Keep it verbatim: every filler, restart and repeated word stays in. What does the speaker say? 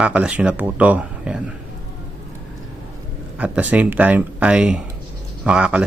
Makakalas nyo na po to. Ayan. At the same time ay makakalas.